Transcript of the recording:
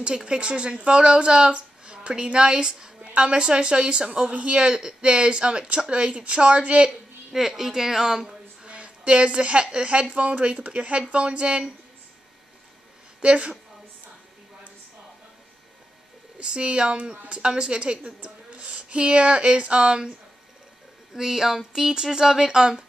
Take pictures and photos of. Pretty nice. I'm going to show you some over here. There's where you can charge it. You can there's the headphones where you can put your headphones in. There's, see, I'm just gonna take the, here is the features of it.